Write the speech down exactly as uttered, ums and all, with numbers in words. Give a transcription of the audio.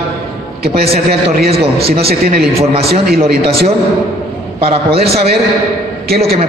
Que puede ser de alto riesgo si no se tiene la información y la orientación para poder saber qué es lo que me